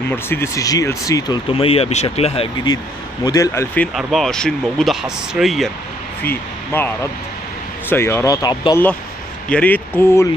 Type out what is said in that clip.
المرسيدس GLC 300 بشكلها الجديد موديل 2024، موجودة حصريا في معرض سيارات عبد الله. يا ريت كل.